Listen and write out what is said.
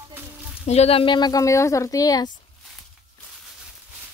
Yo también me comí dos tortillas.